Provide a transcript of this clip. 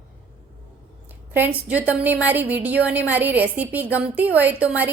friends, જો તમને મારી વિડીયો અને મારી રેસીપી ગમતી હોય તો મારી